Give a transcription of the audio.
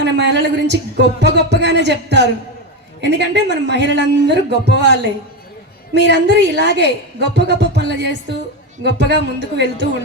మన మహిళల గురించి గొప్ప గొప్పగానే చెప్తారు. ఎందుకంటే మన మహిళలందరూ గొప్పవాళ్ళే. మీరందరూ ఇలాగే గొప్ప గొప్ప పనులు చేస్తూ గొప్పగా ముందుకు వెళ్తూ.